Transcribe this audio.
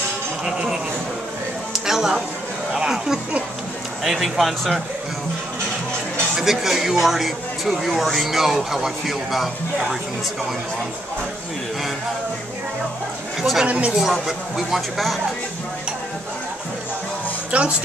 Hello. Hello. Anything fun, sir? No. I think two of you already know how I feel about everything that's going on. We do. And I've said it before, but we want you back. Don't.